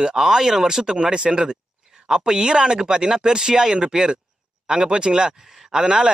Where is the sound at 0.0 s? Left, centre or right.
Right.